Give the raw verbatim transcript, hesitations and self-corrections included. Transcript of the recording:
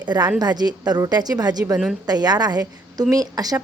रानभाजी तरोट्याची भाजी बनवून तयार आहे. तुम्ही अशा.